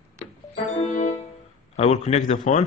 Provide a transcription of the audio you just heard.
I will connect the phone.